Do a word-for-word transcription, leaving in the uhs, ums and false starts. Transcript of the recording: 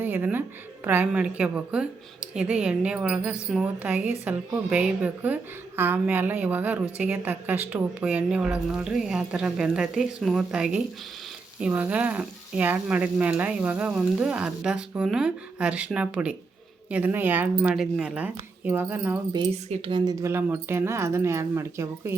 ಇದನ್ನು ಫ್ರೈ ಮಾಡ್ಕೋಬೇಕು. ಇದು ಎಣ್ಣೆ ಒಳಗೆ ಸ್ಮೂತಾಗಿ ಸ್ವಲ್ಪ ಬೇಯಬೇಕು. ಆಮೇಲೆ ಇವಾಗ ರುಚಿಗೆ ತಕ್ಕಷ್ಟು ಉಪ್ಪು. ಎಣ್ಣೆ ಒಳಗೆ ನೋಡಿರಿ ಯಾವ ಥರ ಬೆಂದೈತಿ ಸ್ಮೂತಾಗಿ. ಇವಾಗ ಆ್ಯಡ್ ಮಾಡಿದ ಮೇಲೆ ಇವಾಗ ಒಂದು ಅರ್ಧ ಸ್ಪೂನು ಅರಿಶಿನ ಪುಡಿ ಇದನ್ನು ಆ್ಯಡ್ ಮಾಡಿದ ಮೇಲೆ ಇವಾಗ ನಾವು ಬೇಯಿಸಿ ಇಟ್ಕೊಂಡಿದ್ವಲ್ಲ ಮೊಟ್ಟೆನ, ಅದನ್ನು ಆ್ಯಡ್ ಮಾಡ್ಕೋಬೇಕು.